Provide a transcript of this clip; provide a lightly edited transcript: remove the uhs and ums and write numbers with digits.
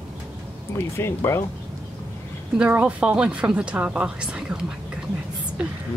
What do you think, bro? They're all falling from the top. Ollie's like, oh my goodness.